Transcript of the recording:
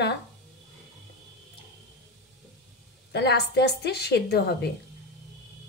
না, তাহলে আস্তে আস্তে সেদ্ধ হবে।